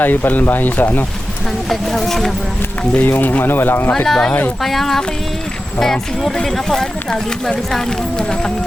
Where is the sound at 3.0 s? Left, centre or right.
Left.